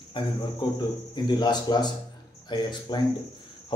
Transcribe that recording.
I will work out in the last class. I explained how.